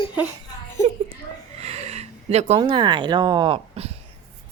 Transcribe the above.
เดี๋ยวก็หงายหรอก